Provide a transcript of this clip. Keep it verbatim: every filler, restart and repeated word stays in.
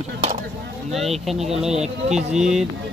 আমার এইখানে গেল এক কেজির।